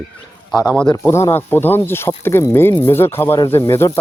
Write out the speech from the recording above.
আর আমাদের প্রধান প্রধান যে সবথেকে মেইন মেজর খাবারের যে মেজর।